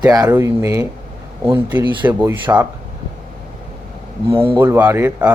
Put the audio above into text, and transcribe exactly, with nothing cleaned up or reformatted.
তেরোই মে, উনতিরিশে বৈশাখ, মঙ্গলবারের।